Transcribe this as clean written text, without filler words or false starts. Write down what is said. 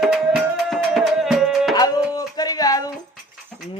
అదో ఒక్కరి కాదు.